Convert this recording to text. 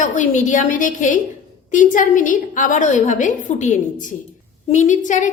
ওই মিডিয়ামে রেখেই 3-4 মিনিট আবারও এভাবে ফুটিয়ে নিচ্ছি। মিনিট চারেক।